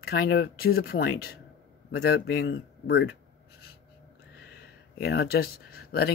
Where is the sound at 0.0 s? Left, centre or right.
Left.